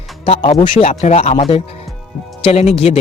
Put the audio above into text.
তা অবশ্যই আপনারা আমাদের চ্যানেলে গিয়ে।